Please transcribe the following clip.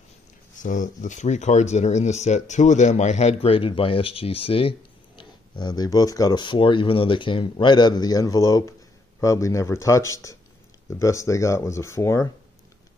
So the three cards that are in the set, two of them I had graded by SGC. They both got a 4, even though they came right out of the envelope, probably never touched. The best they got was a 4.